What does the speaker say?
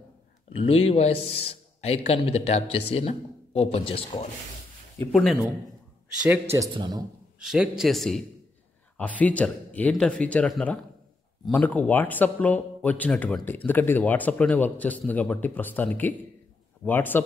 Louis voice icon మీద tap చేసి open చేసుకోవాలి. ఇప్పుడు నేను షేక్ చేస్తున్నాను. షేక్ చేసి ఆ ఫీచర్ ఏంటి, ఆ ఫీచర్ అంటున్నారా, మనకు వాట్సాప్లో వచ్చినటువంటి, ఎందుకంటే ఇది వాట్సాప్లోనే వర్క్ చేస్తుంది కాబట్టి ప్రస్తుతానికి వాట్సాప్.